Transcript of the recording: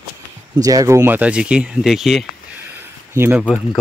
जय गौ माता जी की। देखिए ये मैं।